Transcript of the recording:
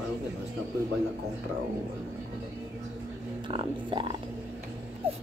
Algo que no está, pues va y la compra o alguna cosa. I'm sad.